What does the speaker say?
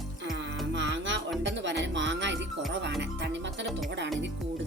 മാങ്ങ ഉണ്ടെന്ന് പറഞ്ഞാൽ മാങ്ങ ഇതിൽ കുറവാണ്, തണ്ണിമത്തന്റെ തോടാണ് ഇതിൽ കൂടുതൽ.